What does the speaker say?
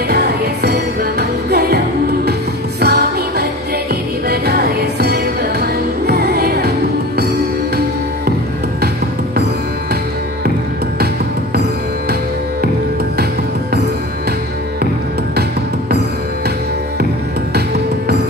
सर्वमङ्गलम् स्वामी भद्रगिरिवराय सर्वमङ्गलम्.